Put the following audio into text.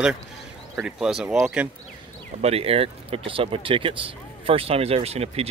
Pretty pleasant walking. My buddy Eric hooked us up with tickets. First time he's ever seen a PG.